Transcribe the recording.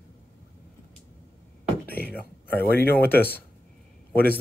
There you go. All right, what are you doing with this? What is